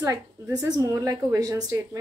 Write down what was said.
Like, this is more like a vision statement.